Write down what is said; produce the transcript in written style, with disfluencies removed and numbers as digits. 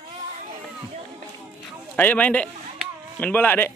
Ayo main, Dek. Main bola, Dek.